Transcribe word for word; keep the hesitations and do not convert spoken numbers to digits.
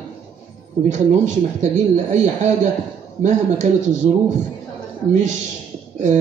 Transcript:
ما بيخليهمش محتاجين لأي حاجة مهما كانت الظروف. مش.